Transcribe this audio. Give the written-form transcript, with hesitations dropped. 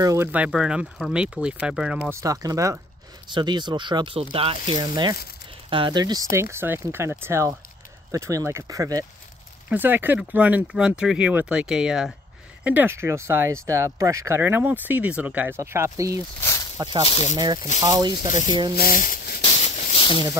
Arrowwood viburnum, or maple leaf viburnum I was talking about. So these little shrubs will dot here and there. They're distinct, so I can kind of tell between like a privet. So I could run through here with like a industrial sized brush cutter, and I won't see these little guys. I'll chop these. I'll chop the American hollies that are here and there. I mean, I've